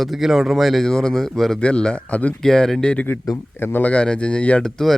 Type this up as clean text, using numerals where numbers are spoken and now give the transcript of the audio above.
10 kilometre mileage എന്ന് പറയുന്നത് വെറുതെ അല്ല, അത് ഗ്യാരണ്ടി ആയിട്ട് കിട്ടും എന്നുള്ള കാര്യം വെച്ച് കഴിഞ്ഞാൽ ഈ അടുത്ത്.